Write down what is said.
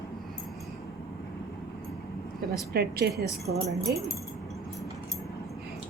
ఇలా స్ప్రెడ్ చేసేసుకోవాలండి.